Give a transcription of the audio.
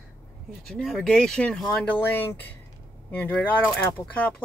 You get your navigation, HondaLink, Android Auto, Apple CarPlay.